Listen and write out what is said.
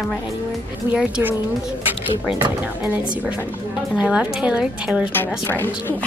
Camera anywhere. We are doing aprons right now, and it's super fun. And I love Taylor. Taylor's my best friend.